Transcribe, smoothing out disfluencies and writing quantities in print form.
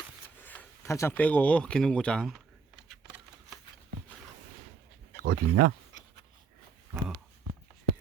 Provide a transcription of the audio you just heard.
탄창 빼고 기능 고장. 어딨냐?